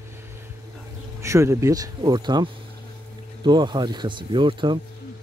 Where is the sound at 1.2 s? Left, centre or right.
Centre.